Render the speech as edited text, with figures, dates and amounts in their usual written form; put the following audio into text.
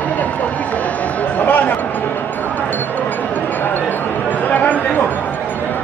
Silakan, tengok.